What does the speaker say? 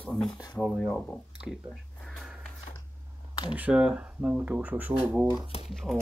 Amit valójában képes. És nem utolsó sorból.